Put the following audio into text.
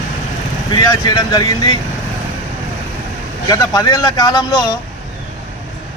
ఫిర్యాదు చేయడం జరిగింది. గత 10 ఏళ్ల కాలంలో.